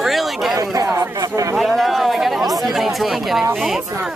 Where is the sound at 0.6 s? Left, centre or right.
Right.